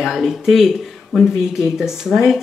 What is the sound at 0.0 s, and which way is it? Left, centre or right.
Speech, centre.